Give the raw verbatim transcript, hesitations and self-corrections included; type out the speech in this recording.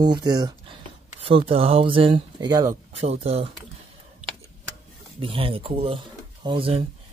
Move the filter housing. You got a filter behind the cooler housing.